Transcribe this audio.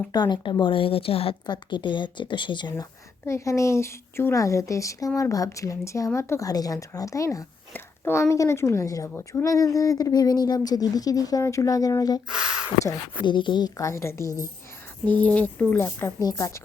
মুখটা অনেকটা বড় হয়ে গেছে, হাত ফাত কেটে যাচ্ছে, তো সেজন্য। তো এখানে চুল আঁচড়াতে এসেছিলাম আর ভাবছিলাম যে আমার তো ঘাড়ে যন্ত্রণা, তাই না? তো আমি কেন চুল আঁচড়াবো? চুল আঁচড়াতে আঁচড়াতে ভেবে নিলাম যে দিদিকে দিয়ে কেন চুল আঁচড়ানো যায়, তো চলো দিদিকে এই কাজটা দিয়ে দিই। দিদি একটু ল্যাপটপ নিয়ে কাজ।